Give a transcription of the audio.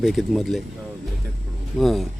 ಬೇಕಿತ್ತು ಮೊದಲೇ. ಹೌದು, ಎಚ್ಚೆತ್ಕೊಳ್ಬೇಕು. ಹಾಂ.